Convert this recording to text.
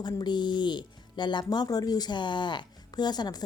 พรรณบุรี และรับมอบรถวีลแชร์ เพื่อสนับส